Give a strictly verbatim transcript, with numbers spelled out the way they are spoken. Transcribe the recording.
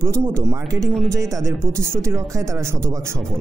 প্রথমত, মার্কেটিং অনুযায়ী তাদের প্রতিশ্রুতি রক্ষায় তারা শতভাগ সফল।